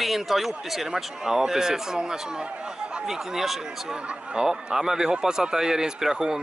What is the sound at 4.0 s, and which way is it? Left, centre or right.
Speech, centre.